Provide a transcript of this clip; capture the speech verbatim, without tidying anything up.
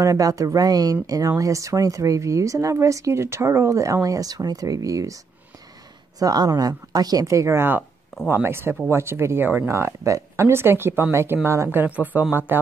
About the rain, and only has twenty-three views, and I've rescued a turtle that only has twenty-three views. So I don't know. I can't figure out what makes people watch a video or not, but I'm just gonna keep on making mine. I'm gonna fulfill my thousand.